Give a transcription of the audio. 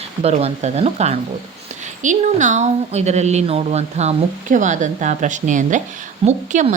ಬರುವಂಥದ್ದನ್ನು ಕಾಣ್ಬೋದು. ಇನ್ನು ನಾವು ಇದರಲ್ಲಿ ನೋಡುವಂತಹ ಮುಖ್ಯವಾದಂತಹ ಪ್ರಶ್ನೆ ಅಂದರೆ ಮುಖ್ಯ.